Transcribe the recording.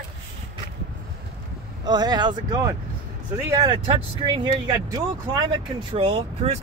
Oh, hey, how's it going? So you got a touch screen here. You got dual climate control, cruise